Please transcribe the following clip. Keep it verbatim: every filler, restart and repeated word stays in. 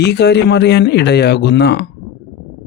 ഈ കാര്യമറിയാൻ ഇടയാകുന്ന.